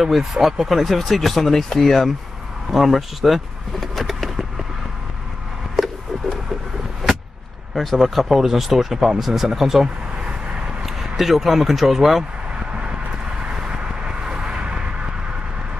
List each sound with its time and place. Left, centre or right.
0.0 s speech: centre
2.7 s speech: centre
7.7 s speech: centre
11.0 s speech: centre
13.6 s vehicle: right